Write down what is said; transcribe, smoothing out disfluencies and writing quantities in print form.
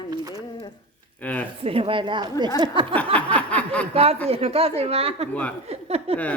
นี่เด้อ เออ ซื้อไว้แล้ว ก็สิมา ว่า เออ